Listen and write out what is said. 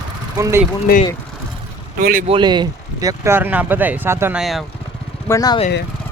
કુંડી બુંડી, ટોલી બોલી, ટ્રેક્ટરના બધા સાધન અહીંયા બનાવે છે.